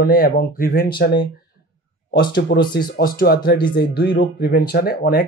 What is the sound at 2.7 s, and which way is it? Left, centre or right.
Speech, left.